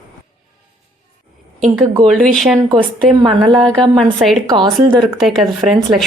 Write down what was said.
ఇంకా గోల్డ్ విషయానికి వస్తే మనలాగా మన సైడ్ కాసులు దొరుకుతాయి కదా ఫ్రెండ్స్.